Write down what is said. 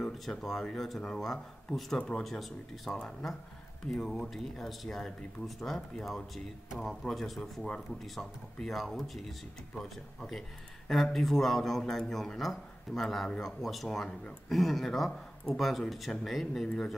လို့တစ်ချက်သွားပြီးတော့ကျွန်တော်တို့က bootstrap project ဆိုပြီးတည်ဆောက်လိုက်မယ်နော်။ BOOTSTRAP bootstrap prog project ဆို folder တခုတည်ဆောက်မယ် project project။ Okay အဲ့တော့ဒီ folder ကိုကျွန်တော်လှမ်းညွှန်မယ်နော်။ဒီမှာလာပြီးတော့ Westone ကနေပြီးတော့အဲ့တော့ open ဆိုပြီးတစ်ချက်နှိပ်နှိပ်ပြီးတော့